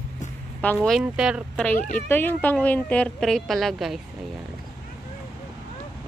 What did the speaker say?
Pang winter tray. Ito yung pang winter tray pala, guys. Ayan.